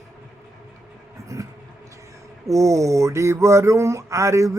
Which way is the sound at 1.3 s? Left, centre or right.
Right.